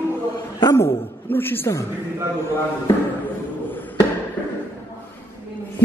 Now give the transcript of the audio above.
Amo, non ci sta.